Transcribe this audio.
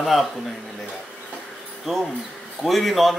आपको नहीं मिलेगा। तो कोई भी नॉन।